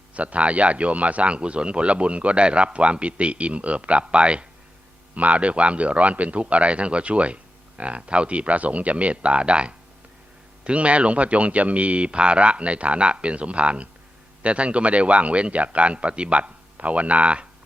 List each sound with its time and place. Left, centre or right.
0.1 s speech: right